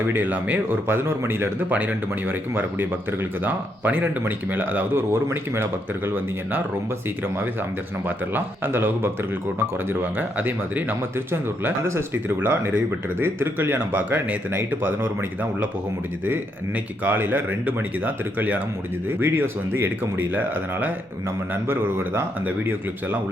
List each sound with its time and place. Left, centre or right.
0.1 s speech: right
1.7 s speech: right
8.0 s speech: right
16.2 s speech: right